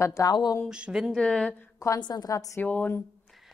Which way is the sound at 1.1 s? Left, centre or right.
Centre.